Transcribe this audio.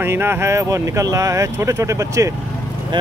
महीना है वह निकल रहा है। छोटे छोटे बच्चे।